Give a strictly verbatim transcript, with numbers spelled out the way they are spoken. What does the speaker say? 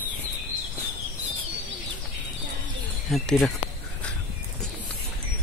यहाँतिर।